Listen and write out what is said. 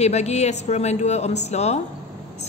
Okay, bagi eksperimen 2 Ohm's Law.